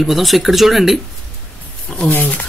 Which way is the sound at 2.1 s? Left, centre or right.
Left.